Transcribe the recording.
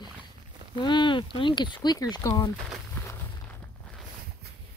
I think his squeaker's gone.